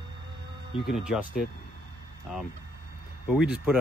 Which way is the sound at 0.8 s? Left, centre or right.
Centre.